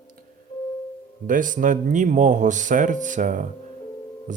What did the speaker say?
Десь на дні мого серця.